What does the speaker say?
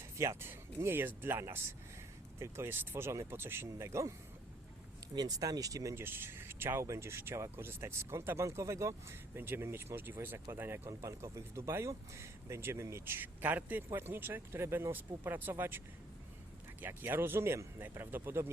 Fiat nie jest dla nas, tylko jest stworzony po coś innego. Więc tam, jeśli będziesz chciał, będziesz chciała korzystać z konta bankowego, będziemy mieć możliwość zakładania kont bankowych w Dubaju, będziemy mieć karty płatnicze, które będą współpracować, tak jak ja rozumiem, najprawdopodobniej.